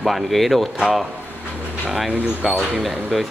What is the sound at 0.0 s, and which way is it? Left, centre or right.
Speech, centre.